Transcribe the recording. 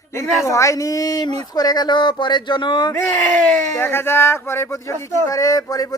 কিন্তু হয়নি, মিস করে গেল। পরের জন্য দেখা যাক পরের প্রতিযোগী কি করে। পরের।